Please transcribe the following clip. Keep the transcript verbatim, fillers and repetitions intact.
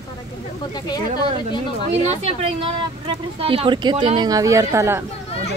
Porque aquella se está derritiendo más. Y no siempre ignora la refri. ¿Y por qué tienen abierta la...?